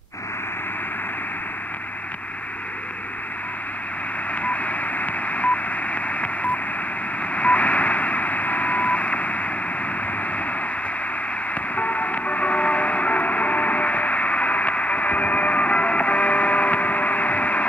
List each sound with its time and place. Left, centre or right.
4.4 s telephone dialing: left
7.3 s radio: left
11.7 s music: left